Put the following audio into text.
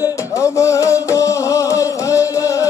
ومن ظهر خيل.